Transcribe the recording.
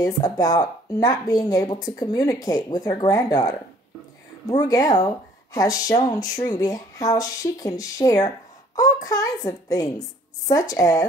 About not being able to communicate with her granddaughter. Bruegel has shown Trudy how she can share all kinds of things, such as